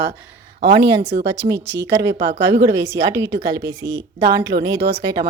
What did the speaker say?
Onions, పచ్చిమిర్చి, కరివేపాకు అవి కూడా వేసి అటు ఇటు కలిపేసి దాంట్లోనే దోసకాయ, టమాటా.